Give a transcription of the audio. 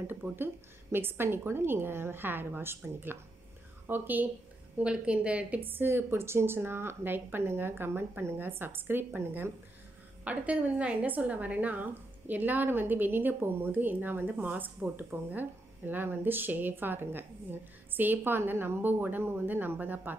மட்டும் போட்டு மிக்ஸ் பண்ணி கூட நீங்கள் ஹேர் வாஷ் பண்ணிக்கலாம். ஓகே, உங்களுக்கு இந்த டிப்ஸு பிடிச்சிருந்துச்சுன்னா லைக் பண்ணுங்கள், கமெண்ட் பண்ணுங்கள், சப்ஸ்கிரைப் பண்ணுங்கள். அடுத்தது வந்து நான் என்ன சொல்ல வரேன்னா, எல்லோரும் வந்து வெளியில் போகும்போது எல்லாம் வந்து மாஸ்க் போட்டு போங்க. எல்லாம் வந்து சேஃபாக இருங்க. சேஃபாக இருந்தால் நம்ம உடம்பு வந்து நம்ம தான் பார்த்து.